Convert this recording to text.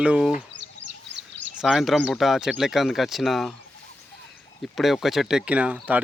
సాయంత్రం పూట చెట్లు ఎక్కేందుకు వచ్చిన, ఇప్పుడే ఒక్క చెట్టు ఎక్కిన, తాటి.